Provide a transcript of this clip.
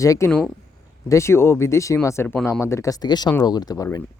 যে কোনো দেশি ও বিদেশি মাছের পোনা আমাদের কাছ থেকে সংগ্রহ করতে পারবেন।